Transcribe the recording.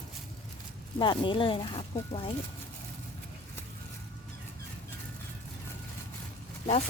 แบบนี้เลยนะคะผูกไว้ แล้ว